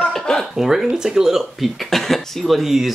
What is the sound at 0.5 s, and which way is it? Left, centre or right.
Speech, centre.